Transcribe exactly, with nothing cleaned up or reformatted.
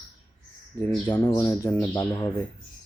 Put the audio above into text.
যিনি জনগণের জন্য ভালো হবে।